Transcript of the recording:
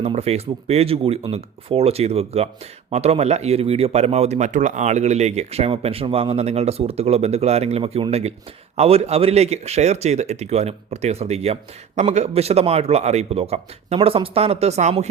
നമ്മുടെ Facebook page കൂടി ഒന്ന് ഫോളോ ചെയ്ത് വെക്കുക. മാത്രമല്ല, ഈ ഒരു വീഡിയോ പരമാവധി മറ്റുള്ള ആളുകളിലേക്ക്, ക്ഷേമ പെൻഷൻ വാങ്ങുന്ന നിങ്ങളുടെ സുഹൃത്തുക്കളോ ബന്ധുക്കളോ ആരെങ്കിലുമൊക്കെ ഉണ്ടെങ്കിൽ അവരിലേക്ക് ഷെയർ ചെയ്ത് എത്തിക്കുവാനും പ്രത്യേകം ശ്രദ്ധിക്കുക. നമുക്ക് വിശദമായിട്ടുള്ള അറിയിപ്പ് നോക്കാം. നമ്മുടെ സംസ്ഥാനത്ത് സാമൂഹ്യ